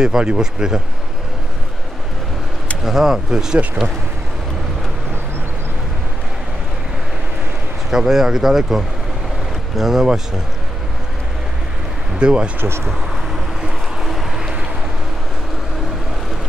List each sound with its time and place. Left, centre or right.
0.0 s speech: centre
2.8 s speech: centre
7.9 s speech: centre
12.2 s speech: centre
12.5 s speech: right
14.0 s vehicle: centre